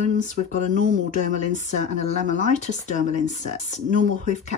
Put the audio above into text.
We've got a normal dermal insert and a lamellitis dermal insert. Normal hoof cap.